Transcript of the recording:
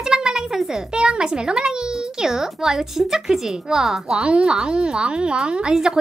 마지막 말랑이 선수 대왕 마시멜로 말랑이 뀨. 와, 이거 진짜 크지? 와, 왕왕왕왕. 아니 진짜 거의.